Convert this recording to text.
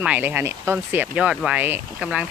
หม่เลยค่ะเนี่ยต้นเสียบยอดไว้กำลัง